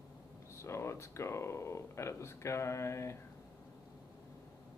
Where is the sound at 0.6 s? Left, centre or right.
Left.